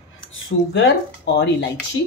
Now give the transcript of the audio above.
Sugar और इलायची।